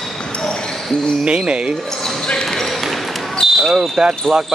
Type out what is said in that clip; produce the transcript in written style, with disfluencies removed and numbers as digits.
Mei. Oh, bad block by.